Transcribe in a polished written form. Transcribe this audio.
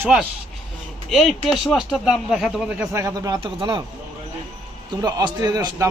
Wash, এই face ওয়াশটার দাম রাখা তোমাদের কাছে রাখা যাবে মাত্র কত জানো? তোমরা অস্থির দাম।